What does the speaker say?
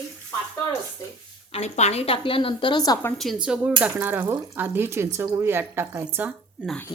पातळ असते आणि पाणी टाकल्यानंतरच आपण चिंचगूळ टाकणार आहोत. आधी चिंचगूळ यात टाकायचा नाही.